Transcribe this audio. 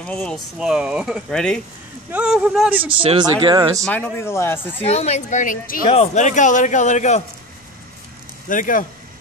I'm a little slow. Ready? No, I'm not even close. As soon as it goes. Mine will be the last. It's you. Oh, mine's burning. Jeez. Go. Let it go. Let it go. Let it go. Let it go.